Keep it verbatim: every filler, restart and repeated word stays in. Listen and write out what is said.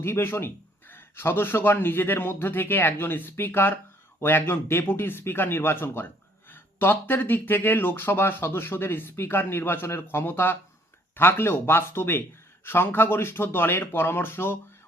অধিবেশনই সদস্যগণ নিজেদের মধ্যে থেকে একজন স্পিকার ও একজন ডেপুটি স্পিকার নির্বাচন করেন। তত্ত্বের দিক থেকে লোকসভা সদস্যদের স্পিকার নির্বাচনের ক্ষমতা থাকলেও বাস্তবে সংখ্যাগরিষ্ঠ দলের পরামর্শ।